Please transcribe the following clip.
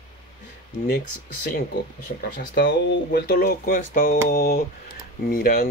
Nex 5. O sea, ha estado vuelto loco, ha estado mirando.